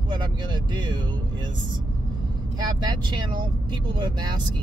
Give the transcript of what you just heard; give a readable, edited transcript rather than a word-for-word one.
What I'm going to do is have that channel. People have been asking.